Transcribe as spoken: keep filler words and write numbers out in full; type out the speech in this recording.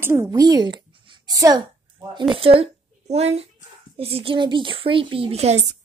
Weird. So, in the third one, this is gonna be creepy because.